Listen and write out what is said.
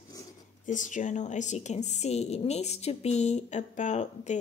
This journal, as you can see, it needs to be about